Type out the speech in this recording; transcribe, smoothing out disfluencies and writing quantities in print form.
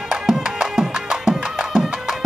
(no speech)